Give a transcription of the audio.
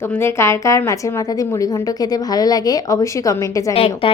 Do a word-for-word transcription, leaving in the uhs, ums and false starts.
তোমাদের কার কার মাছের মাথা দিয়ে মুড়িঘণ্ট খেতে ভালো লাগে অবশ্যই কমেন্টে জানিও। একটা।